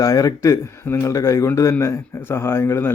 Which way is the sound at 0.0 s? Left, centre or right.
Left.